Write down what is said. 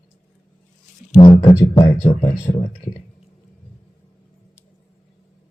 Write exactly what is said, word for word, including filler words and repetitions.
मालकाचे पाय चोपायला सुरुवात केली.